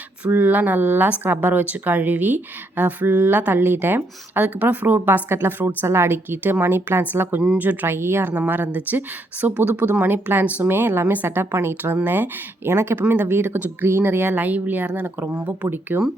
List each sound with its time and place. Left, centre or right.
0.3 s speech: right